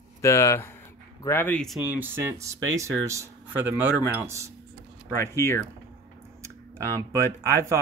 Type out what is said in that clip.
The Gravity team sent spacers for the motor mounts right here, but I thought